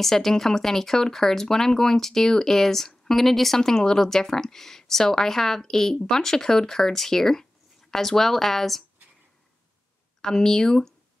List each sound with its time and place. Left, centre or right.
0.0 s speech: centre
10.2 s speech: centre